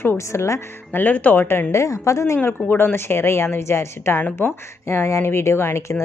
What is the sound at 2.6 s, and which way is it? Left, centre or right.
A woman's voice, left.